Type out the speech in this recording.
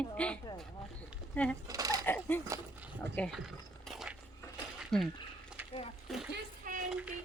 Okay. Just hand.